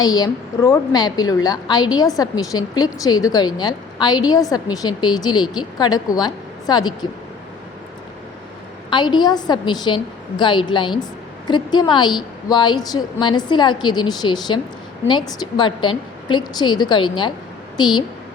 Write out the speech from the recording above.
IM road മാപ്പിലുള്ള idea submission click ചെയ്തു കഴിഞ്ഞാൽ idea submission പേജിലേക്ക് കടക്കുവാൻ സാധിക്കും. Idea submission guide lines കൃത്യമായി വായിച്ചു മനസ്സിലാക്കിയതിനു ശേഷം next button click ചെയ്തു കഴിഞ്ഞാൽ തീം.